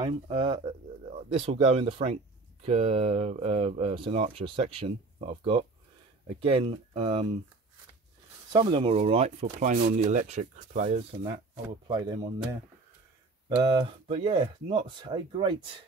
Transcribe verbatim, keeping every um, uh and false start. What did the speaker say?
Uh, this will go in the Frank uh, uh, uh, Sinatra section that I've got. Again, um, some of them are all right for playing on the electric players and that. I will play them on there. Uh, but yeah, not a great